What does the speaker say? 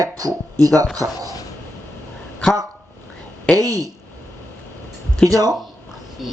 이각하고 각 A, 그죠?